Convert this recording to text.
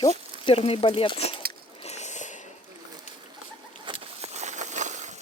Ёперный балет.